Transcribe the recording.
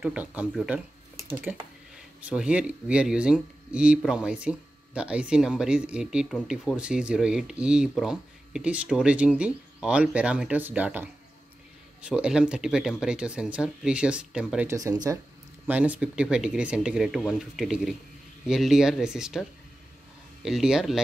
To computer. Okay, so here we are using EEPROM IC. The IC number is AT24C08 EEPROM. It is storing the all parameters data. So LM35 temperature sensor, precious temperature sensor, minus 55 degree centigrade to 150 degree. LDR resistor, LDR.